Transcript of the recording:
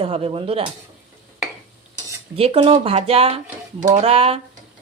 হবে বন্ধুরা। যে কোনো ভাজা বড়া।